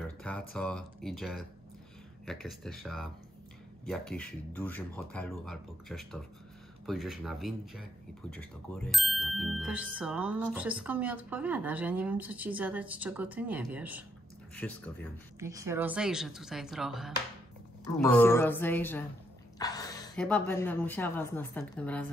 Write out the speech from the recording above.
Ta, co idzie, jak jesteś w jakimś dużym hotelu albo gdzieś, to pójdziesz na windzie i pójdziesz do góry na inne. Wiesz co, no wszystko mi odpowiadasz. Ja nie wiem, co ci zadać, czego ty nie wiesz. Wszystko wiem. Niech się rozejrzę tutaj trochę. Niech się rozejrzę. Chyba będę musiała was następnym razem.